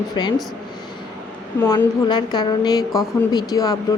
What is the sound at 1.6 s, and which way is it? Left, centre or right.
Speech, centre.